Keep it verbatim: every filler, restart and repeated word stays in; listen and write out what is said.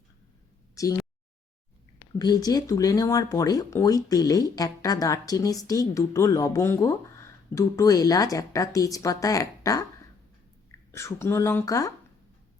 চিংড়ি ভেজে তুলে নেওয়ার পরে ওই তেলেই একটা দারচিনি স্টিক, দুটো লবঙ্গ, দুটো এলাচ, একটা তেজপাতা, একটা শুকনো লঙ্কা।